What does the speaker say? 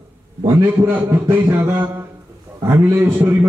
भन्ने कुरा बुझ्दै जाँदा हामीले स्टोरीमा।